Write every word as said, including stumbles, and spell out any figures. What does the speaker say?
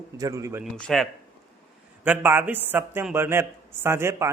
જરૂરી બન્યું છે. ગત બાવીસ સપ્ટેમ્બરને સાંજે પાંચ.